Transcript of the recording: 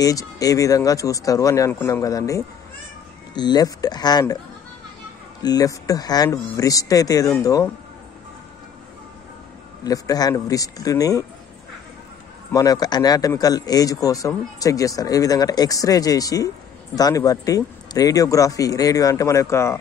Age ఏ విధంగా చూస్తారు అని అనుకున్నాం కదండి. Left hand wrist అయితే ఏది ఉందో, లెఫ్ట్ హ్యాండ్ వ్రిస్ట్ని మన యొక్క అనాటమికల్ ఏజ్ కోసం చెక్ చేస్తారు. ఏ విధంగా అంటే ఎక్స్రే చేసి దాన్ని బట్టి రేడియోగ్రఫీ, రేడియో అంటే మన యొక్క